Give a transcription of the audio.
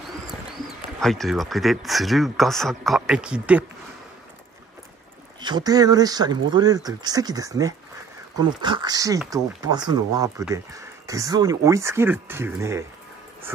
はい、というわけで、鶴ヶ坂駅で、所定の列車に戻れるという奇跡ですね。このタクシーとバスのワープで鉄道に追いつけるっていうね。す